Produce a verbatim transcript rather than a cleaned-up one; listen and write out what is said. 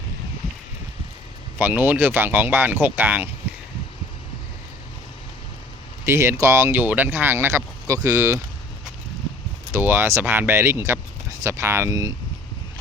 ฝั่งนู้นคือฝั่งของบ้านโคกกลาง ที่เห็นกองอยู่ด้านข้างนะครับ ก็คือ ตัวสะพานแบริ่งครับ สะพาน